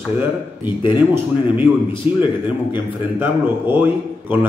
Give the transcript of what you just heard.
Y tenemos un enemigo invisible que tenemos que enfrentarlo hoy con la